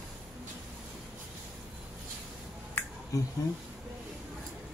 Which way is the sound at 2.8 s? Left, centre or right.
Left.